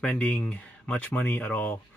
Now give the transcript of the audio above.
Spending much money at all.